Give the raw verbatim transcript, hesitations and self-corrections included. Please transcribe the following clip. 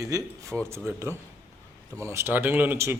ఇది fourth bedroom. మనం స్టార్టింగ్లోనే చూ.